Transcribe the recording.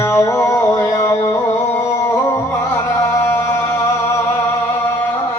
આવો આવો મારા.